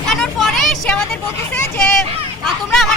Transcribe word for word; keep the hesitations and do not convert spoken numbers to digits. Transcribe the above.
আটকানোর পরে সে আমাদের বলতেছে যে আহ, তোমরা আমার।